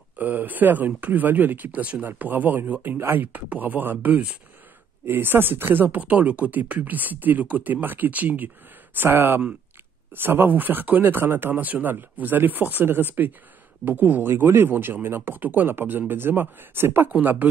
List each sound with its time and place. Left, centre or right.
0.2 s speech: right
3.0 s speech: right
3.3 s speech: right
8.9 s speech: right
14.3 s speech: right